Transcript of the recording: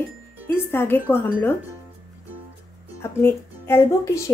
इस धागे को हम लोग अपने एल्बो की शेप।